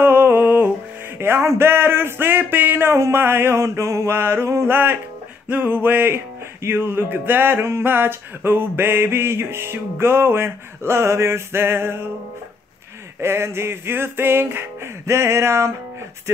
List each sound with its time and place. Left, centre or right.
0.0 s music: right
1.1 s music: right
5.5 s music: right
13.2 s music: right